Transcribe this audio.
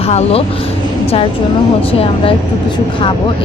ভালো, যার জন্য হচ্ছে আমরা একটু কিছু খাবো।